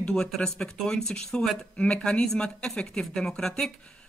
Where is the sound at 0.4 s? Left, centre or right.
Centre.